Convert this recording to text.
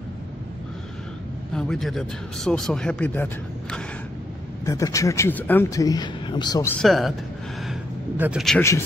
We did it. So, so happy that the church is empty. I'm so sad that the church is